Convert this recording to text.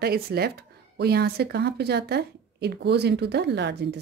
Is left, वो यहाँ से कहाँ पे जाता है? It goes into the large intestine.